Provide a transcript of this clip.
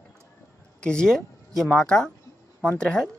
कीजिए। ये माँ का मंत्र है।